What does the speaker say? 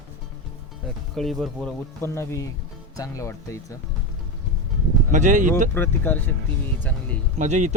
कळी भरपूर, उत्पन्न बी चांगलं वाटतं हिचं. म्हणजे रोग प्रतिकार शक्ती बी चांगली. म्हणजे इथं.